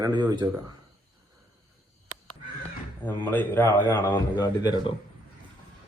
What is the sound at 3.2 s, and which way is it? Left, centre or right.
Speech, centre.